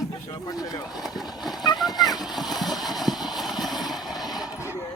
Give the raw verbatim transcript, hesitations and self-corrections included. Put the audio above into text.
पडलेल्या.